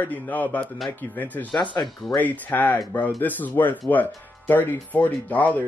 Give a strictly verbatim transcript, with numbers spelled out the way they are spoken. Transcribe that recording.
Already know about the Nike Vintage. That's a gray tag, bro. This is worth what, thirty, forty dollars.